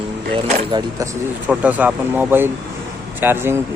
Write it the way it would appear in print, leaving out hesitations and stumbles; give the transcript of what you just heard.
येणारी गाडी. तसं छोटंसं आपण मोबाईल चार्जिंग.